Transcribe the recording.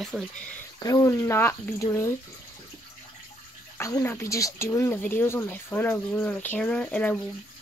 Phone. But I will not be just doing the videos on my phone. I will be doing it on the camera, and I will.